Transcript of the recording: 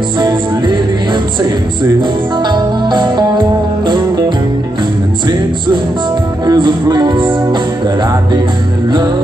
Live in Texas. And Texas is a place that I dearly love.